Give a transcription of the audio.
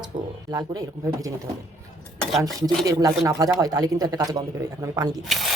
লাল করে এরকমভাবে ভেজে নিতে হবে, কারণ সুজি যদি এরকম লাল করে না ভাজা হয় তাহলে কিন্তু একটা কাঁচা গন্ধ বেরোয়। এখন আমি পানি দিই।